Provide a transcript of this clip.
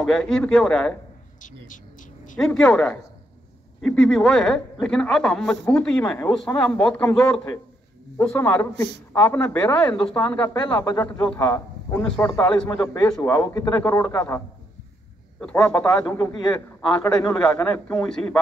गया। इब क्या हो रहा है? इब क्या हो रहा है? इब भी वो है, लेकिन अब हम मजबूती में हैं। उस समय हम बहुत कमजोर थे। उस समय हमारे, आपने बेरा हिंदुस्तान का पहला बजट जो था 1948 में जो पेश हुआ, वो कितने करोड़ का था? तो थोड़ा बता दूं, क्योंकि ये आंकड़े न्यू लगा के ना, क्यों इसी।